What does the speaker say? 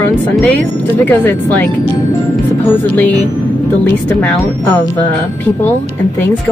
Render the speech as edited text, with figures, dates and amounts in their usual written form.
On Sundays, just because it's like supposedly the least amount of people and things.